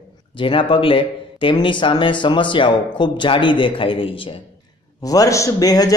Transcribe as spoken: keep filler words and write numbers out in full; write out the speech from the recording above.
જેના પગલે તેમની સામે સમસ્યાઓ ખૂબ જાડી દેખાઈ રહી છે. વર્ષ બે હજાર.